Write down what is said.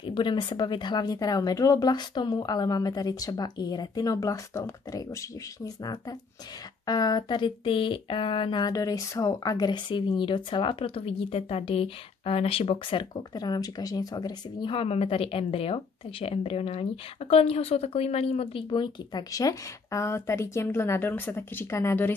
Budeme se bavit hlavně teda o meduloblastomu, ale máme tady třeba i retinoblastom, který určitě všichni znáte. Tady ty nádory jsou agresivní docela, proto vidíte tady naši boxerku, která nám říká, že něco agresivního, a máme tady embryo, takže embryonální. A kolem něho jsou takový malý modrý buňky, takže tady těmhle nádorům se taky říká nádory.